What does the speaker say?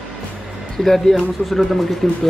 Si Daddy ang susunod na magtitimpla.